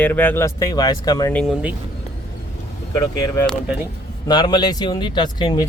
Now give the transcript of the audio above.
Air బ్యాగులు వస్తాయి. Voice commanding ఉంది. ఇక్కడ ఒక ఎయిర్ బ్యాగ్ ఉంటుంది. నార్మల్ ఏసీ ఉంది. Touch screen.